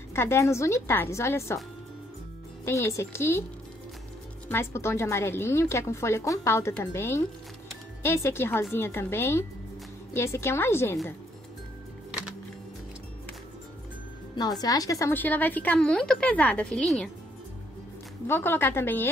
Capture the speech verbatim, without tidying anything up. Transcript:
Cadernos unitários, olha só. Tem esse aqui, mais pro tom de amarelinho, que é com folha com pauta também. Esse aqui rosinha também. E esse aqui é uma agenda. Nossa, eu acho que essa mochila vai ficar muito pesada, filhinha. Vou colocar também